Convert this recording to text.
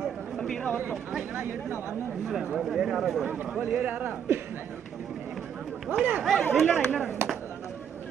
இல்லடா இல்லடா.